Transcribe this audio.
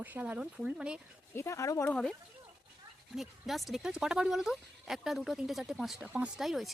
অসাধারণ ফুল, মানে এটা আরও বড় হবে। মানে জাস্ট দেখতে পাচ্ছি কটা পাউরি বলো তো, একটা দুটো তিনটে চারটে পাঁচটা, পাঁচটাই রয়েছে।